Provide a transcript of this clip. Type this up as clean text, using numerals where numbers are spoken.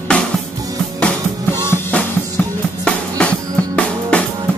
Walk the streets with you and your.